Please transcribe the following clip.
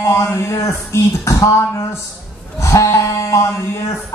On left, Ed Connors. On left.